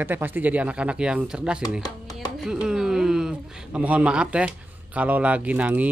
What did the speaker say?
Teteh pasti jadi anak-anak yang cerdas ini. Amin. Mohon maaf, Teh, kalau lagi nangis.